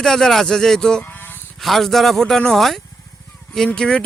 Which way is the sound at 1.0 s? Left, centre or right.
Left.